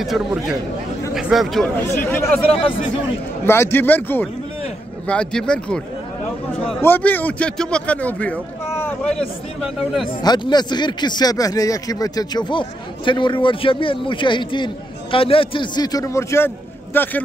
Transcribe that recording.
الزيتون مرجان حبابتو. الشيكي الأزرق الزيتوني. ما عندي ما نقول، ما عندي ما نقول. وبيعوا أنتم قنعوا بيعوا. بغينا 60 ما عطاوناش. هاد الناس غير كسابه هنايا كما تشوفوا، تنوريوها لجميع المشاهدين قناة الزيتون مرجان داخل.